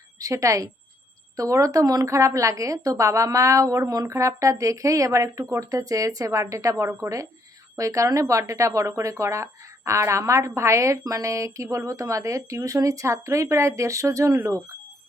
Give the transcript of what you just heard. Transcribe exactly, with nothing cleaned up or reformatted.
সেটাই। তো ওরও তো মন খারাপ লাগে, তো বাবা মা ওর মন খারাপটা দেখেই এবার একটু করতে চেয়েছে বার্থডেটা বড় করে, ওই কারণে বার্থডেটা বড় করে করা। আর আমার ভাইয়ের মানে কি বলবো তোমাদের, টিউশনির ছাত্রই প্রায় দেড়শো জন লোক।